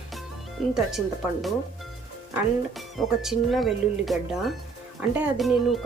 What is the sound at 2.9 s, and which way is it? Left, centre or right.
Speech, centre.